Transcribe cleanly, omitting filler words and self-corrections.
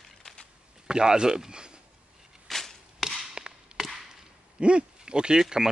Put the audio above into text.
Ja, also okay, kann man.